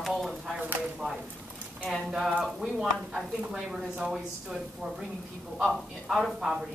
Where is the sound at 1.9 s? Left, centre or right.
Centre.